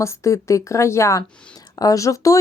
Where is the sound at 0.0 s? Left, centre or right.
Left.